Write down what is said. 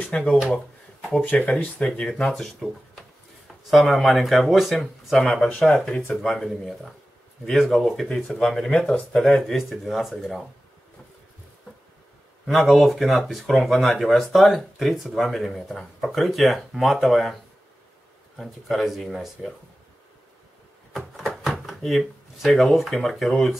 Головок. Общее количество их 19 штук. Самая маленькая 8, самая большая 32 мм. Вес головки 32 мм составляет 212 грамм. На головке надпись хром-ванадиевая сталь 32 мм. Покрытие матовое, антикоррозийное сверху. И все головки маркируются.